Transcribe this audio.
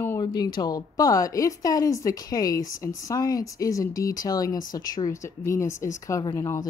What we're being told. But if that is the case, and science is indeed telling us the truth that Venus is covered in all